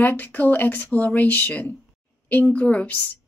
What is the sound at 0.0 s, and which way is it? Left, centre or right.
Speech, left.